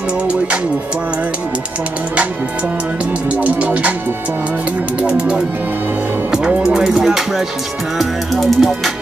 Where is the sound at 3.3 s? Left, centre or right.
Right.